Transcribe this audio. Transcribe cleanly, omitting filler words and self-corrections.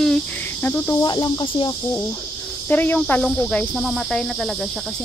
Natutuwa lang kasi ako, oh. Pero yung talong ko guys, namamatay na talaga siya kasi.